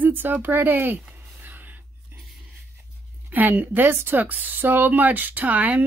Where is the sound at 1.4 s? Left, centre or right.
Right.